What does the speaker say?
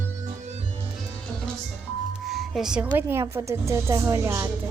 Сьогодні я буду тут гуляти.